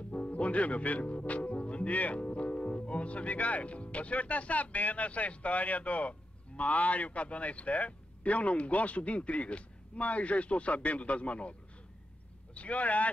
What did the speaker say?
Bom dia, meu filho. Bom dia. Ô, seu vigário, o senhor está sabendo essa história do Mário com a dona Esther? Eu não gosto de intrigas, mas já estou sabendo das manobras. O senhor acha